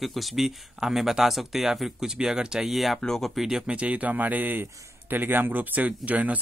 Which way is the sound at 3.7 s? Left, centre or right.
Right.